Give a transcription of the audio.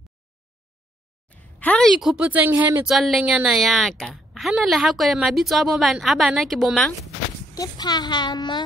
Ha re ikgopotseng he metswallenyana ya ka. Hana Lehakwe, mabitso a bana ke bomang? Ke Phahama.